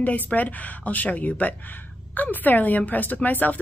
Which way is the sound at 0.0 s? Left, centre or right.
Left.